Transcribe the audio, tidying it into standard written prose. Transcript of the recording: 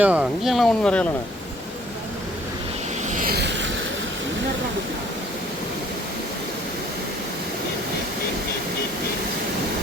அங்கேயெல்லாம் ஒன்றும் நிறைய இல்லைண்ணே.